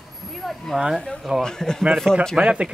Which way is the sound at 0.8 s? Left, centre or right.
Centre.